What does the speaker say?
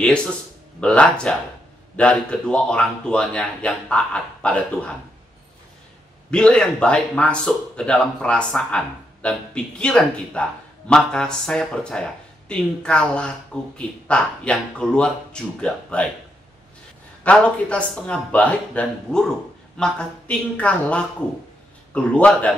Yesus belajar dari kedua orang tuanya yang taat pada Tuhan. Bila yang baik masuk ke dalam perasaan dan pikiran kita, maka saya percaya tingkah laku kita yang keluar juga baik. Kalau kita setengah baik dan buruk, maka tingkah laku keluar dan